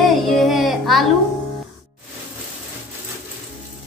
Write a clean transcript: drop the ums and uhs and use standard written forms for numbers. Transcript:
ये है आलू।